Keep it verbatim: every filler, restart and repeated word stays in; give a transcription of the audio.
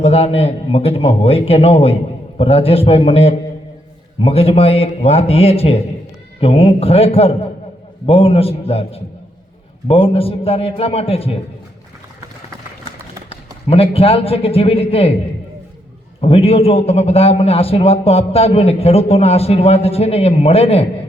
બધાને મગજમાં હોય કે ન હોય, પણ રાજેશભાઈ, મને એક મગજમાં એક વાત એ છે કે હું ખરેખર બહુ નસીબદાર છે. બહુ નસીબદાર એટલા માટે છે, મને ખ્યાલ છે કે જેવી રીતે વિડીયો જો તમે બધા મને આશીર્વાદ તો આપતા જ હોય ને, ખેડૂતોના આશીર્વાદ છે ને એ મળે ને.